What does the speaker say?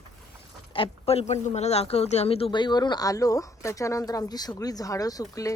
Apple पण तुम्हाला दाखवते. आम्ही दुबईवरून आलो, त्याच्यानंतर आमची सगळी झाडं सुकले.